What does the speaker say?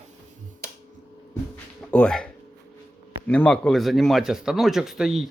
Ой. Нема коли займатися, станочок стоїть.